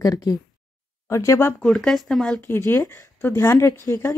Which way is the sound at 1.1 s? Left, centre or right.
Left.